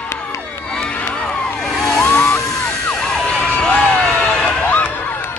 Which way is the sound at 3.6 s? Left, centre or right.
Left.